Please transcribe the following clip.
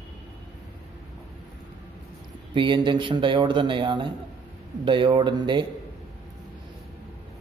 PN junction diode തന്നെയാണ്. ഡയോഡിന്റെ.